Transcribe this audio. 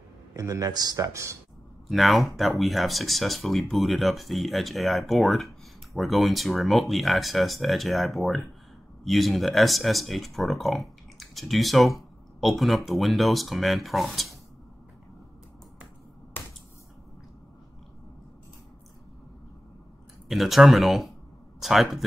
in the next steps. Now that we have successfully booted up the EdgeAI board, we're going to remotely access the EdgeAI board using the SSH protocol. To do so, open up the Windows command prompt. In the terminal, type the